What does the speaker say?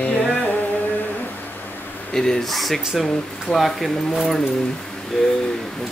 Yeah. It is 6 o'clock in the morning. Yay.